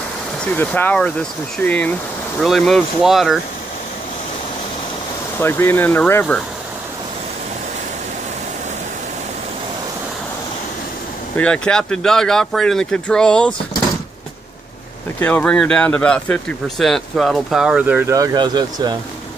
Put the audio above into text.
See the power of this machine really moves water. It's like being in the river. We got Captain Doug operating the controls. Okay, we'll bring her down to about 50% throttle power there, Doug. How's that sound?